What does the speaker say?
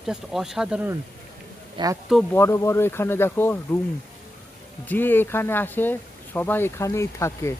Just অসাধারণ, এত বড় বড় এখানে দেখো রুম, যে এখানে আসে সবাই এখানেই থাকে।